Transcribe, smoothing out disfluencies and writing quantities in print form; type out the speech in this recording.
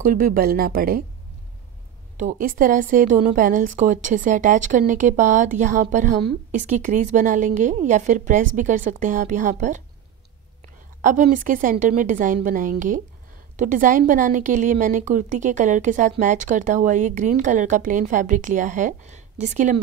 बिल्कुल भी बल ना पड़े। तो इस तरह से दोनों पैनल्स को अच्छे से अटैच करने के बाद यहाँ पर हम इसकी क्रीज बना लेंगे या फिर प्रेस भी कर सकते हैं आप यहाँ पर। अब हम इसके सेंटर में डिज़ाइन बनाएंगे। तो डिज़ाइन बनाने के लिए मैंने कुर्ती के कलर के साथ मैच करता हुआ ये ग्रीन कलर का प्लेन फैब्रिक लिया है, जिसकी लंबाई